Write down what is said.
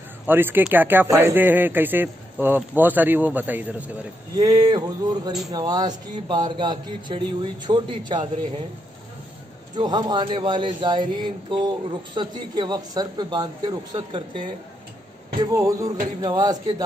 और इसके क्या क्या फ़ायदे हैं, कैसे, बहुत सारी वो बताइए ज़रा उसके बारे में। ये हुजूर गरीब नवाज़ की बारगाह की चढ़ी हुई छोटी चादरें हैं जो हम आने वाले ज़ायरीन को रुखसती के वक्त सर पे बांध के रुखसत करते हैं कि वो हुजूर गरीब नवाज़ के।